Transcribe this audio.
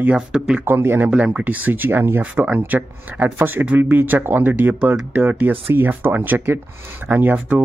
You have to click on the enable MTTCG and you have to uncheck. At first it will be check on the DPL TSC, you have to uncheck it, and you have to